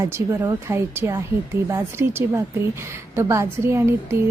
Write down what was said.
भाजीबरोबर खायची आहे ती बाजरीची भाकरी. तर बाजरी आणि तीळ.